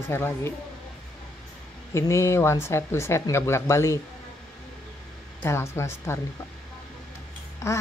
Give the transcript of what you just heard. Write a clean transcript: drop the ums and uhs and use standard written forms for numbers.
Share lagi. Ini one side two side, nggak bolak-balik. Kita langsung start nih, Pak.